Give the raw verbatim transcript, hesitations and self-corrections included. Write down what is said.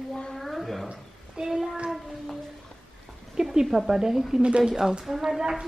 Ja. Ja. Gib die Papa, der hängt die mit euch auf. Mama, darf